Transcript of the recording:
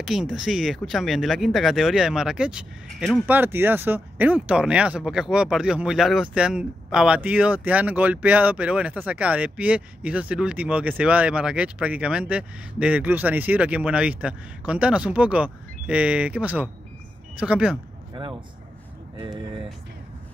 Quinta, sí, escuchan bien, de la quinta categoría de Marrakech, en un partidazo, en un torneazo, porque has jugado partidos muy largos, te han abatido, te han golpeado, pero bueno, estás acá de pie y sos el último que se va de Marrakech prácticamente, desde el Club San Isidro aquí en Buenavista. Contanos un poco, ¿qué pasó? ¿Sos campeón? Ganamos.